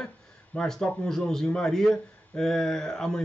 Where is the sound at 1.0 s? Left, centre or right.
Centre.